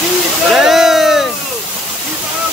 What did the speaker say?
जय।